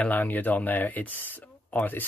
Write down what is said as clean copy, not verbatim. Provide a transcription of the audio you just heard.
Lanyard on there. It's